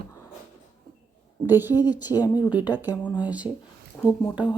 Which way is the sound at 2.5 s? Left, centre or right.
Centre.